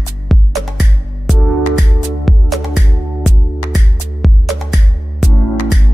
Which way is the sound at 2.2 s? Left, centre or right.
Centre.